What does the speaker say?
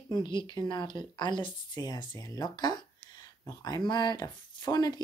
Häkelnadel, alles sehr, sehr locker. Noch einmal da vorne die